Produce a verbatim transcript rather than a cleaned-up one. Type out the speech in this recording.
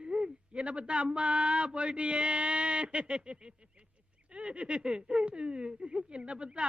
என்ன பத்தா அம்மா போயிட்டியே, என்ன பத்தா.